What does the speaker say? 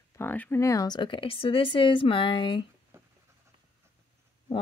Polish my nails. Okay, so this is my